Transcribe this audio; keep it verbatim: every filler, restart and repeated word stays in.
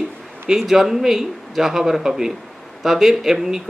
এই জন্মেই যা হবার হবে, তাদের এমনি।